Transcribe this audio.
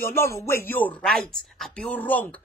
Ọlọ́run wé yìí ò right àbí ó wrong.